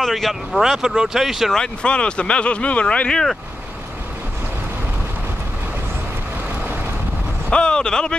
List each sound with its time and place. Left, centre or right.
0.0 s speech: centre
1.6 s speech: centre
7.4 s speech: centre